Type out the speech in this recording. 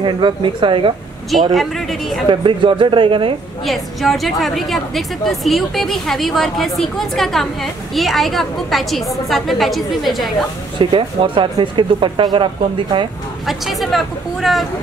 Handwork mix आएगा जी, और embroidery fabric georgette रहेगा ना ये? Yes, georgette fabric है, आप देख सकते हो। स्लीव पे भी हैवी वर्क है, सीक्वेंस का काम है। ये आएगा आपको पैचेस, साथ में पैचेस भी मिल जाएगा। ठीक है, और साथ में इसके दुपट्टा अगर आपको हम दिखाएं अच्छे से, मैं आपको पूरा।